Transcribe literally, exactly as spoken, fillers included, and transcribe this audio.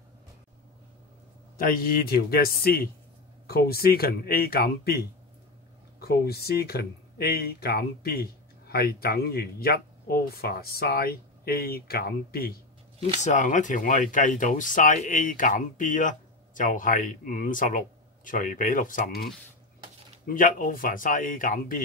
第二條嘅 C， cosecant A 減 B，cosecant A 減 B 係等於一 over sin A 減 B。咁上一條我哋計到 sin A 減 B 啦，就係五十六除俾六十五。咁一 over sin A 減 B。